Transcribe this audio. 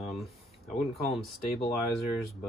I wouldn't call them stabilizers,